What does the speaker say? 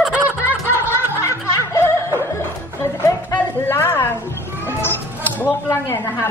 Teka lang. Buhok lang yan, ha?